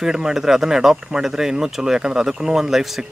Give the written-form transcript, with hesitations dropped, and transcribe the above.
Feed ಮಾಡಿದರೆ, ಅದನ್ನು adapt ಮಾಡಿದರೆ ಇನ್ನೂ ಚಲೋ. ಯಾಕಂದ್ರೆ ಅದಕ್ಕೂ ಒಂದು ಲೈಫ್.